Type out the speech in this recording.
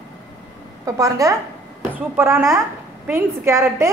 இப்போ பாருங்கள், சூப்பரான பீன்ஸ் கேரட்டு.